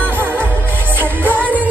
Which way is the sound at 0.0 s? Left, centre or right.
Right.